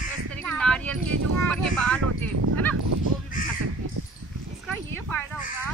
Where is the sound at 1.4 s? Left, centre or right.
Centre.